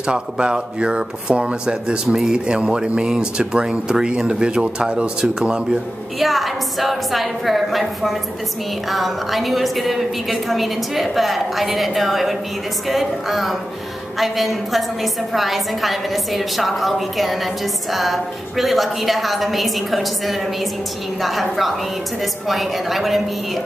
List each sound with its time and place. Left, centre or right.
0.0 s speech: centre
2.0 s speech: centre
2.3 s speech: centre
6.1 s a woman's voice: centre